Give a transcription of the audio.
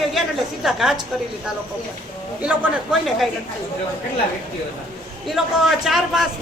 ગયા ને એટલે સીધા ઘાચ કરી લીધા લોકો પર. એ લોકોને કોઈને કઈ નથી થયું. કેટલા વ્યક્તિઓ હતા? એ લોકો 4-5.